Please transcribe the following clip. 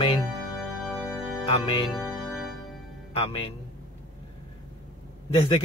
Amén. Amén. Amén. Desde que